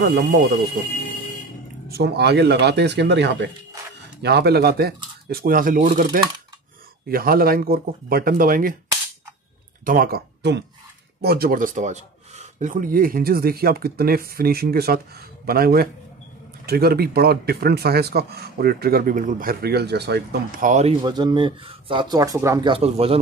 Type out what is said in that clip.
लंबा होता है दोस्तों। इसको हम आगे लगाते हैं इसके अंदर, यहाँ पे लगाते हैं, इसको यहाँ से लोड करते हैं, यहाँ लगाएंगे कोर को, बटन दबाएंगे, धमाका, तुम, बहुत ज़बरदस्त आवाज़। बिल्कुल ये हिंजेस देखिए आप कितने फिनिशिंग के साथ बनाए हुए हैं। ट्रिगर भी बड़ा डिफरेंट सा है इसका, और ये ट्रिगर भी बिल्कुल भाई रियल जैसा, एकदम भारी वजन में 700-800 ग्राम के आसपास वजन।